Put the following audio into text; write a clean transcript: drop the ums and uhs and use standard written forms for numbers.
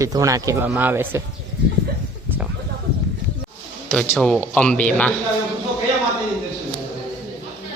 ધૂણા કહેવામાં આવે છે. તો જુઓ અંબેમાં.